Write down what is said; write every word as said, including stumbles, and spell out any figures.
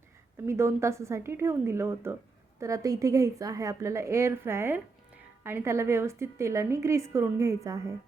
तर मी दोन तासासाठी ठेवून दिलं होतं. तर आता इथे घ्यायचं आहे आपल्याला एअर फ्रायर आणि त्याला व्यवस्थित तेलाने ग्रीस करून घ्यायचं आहे.